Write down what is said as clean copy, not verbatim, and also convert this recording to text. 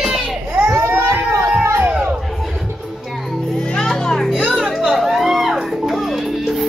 Beautiful.